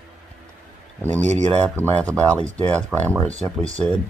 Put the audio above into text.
In the immediate aftermath of Allie's death, Grammer had simply said,